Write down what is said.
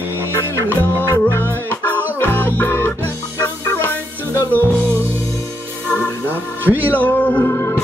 Feel alright, alright, yeah. Dance and pray to the Lord. And I feel alright.